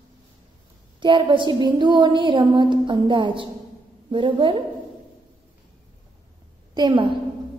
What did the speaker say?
ત્યાર પછી બિંદુઓની રમત અંદાજ, બરોબર? તેમાં.